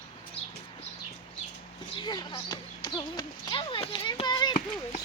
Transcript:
Я не поведусь.